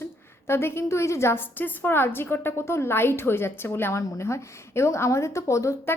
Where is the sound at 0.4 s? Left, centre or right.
Left.